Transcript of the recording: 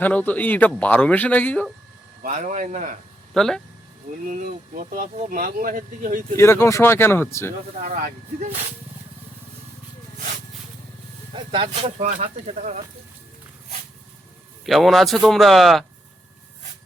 এখানেও তো এটা 12 মেশে নাকি গো? 12 মাস না। তাহলে অন্য গত বছর মাঘ মাসের দিকে হয়েছিল। এরকম সময় কেন হচ্ছে? এবছর আরো আগে। কি জানি? তার যখন সময় হাতে সে তখন হাতে। কেমন আছো তোমরা?